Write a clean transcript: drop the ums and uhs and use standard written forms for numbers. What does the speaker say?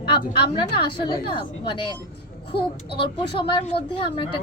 আমরা না আসলে না মানে খুব অল্প সময়ের মধ্যে আমরা একটা।